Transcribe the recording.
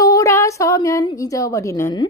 돌아서면 잊어버리는.